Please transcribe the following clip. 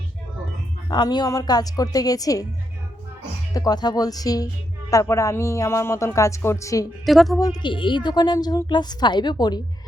আমিও আমার কাজ করতে গেছি, তো কথা বলছি, তারপরে আমি আমার মতন কাজ করছি। তো কথা বলতে কি, এই দোকানে আমি যখন ক্লাস 5-এ পড়ি।